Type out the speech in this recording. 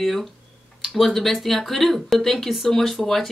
Was the best thing I could do. So thank you so much for watching.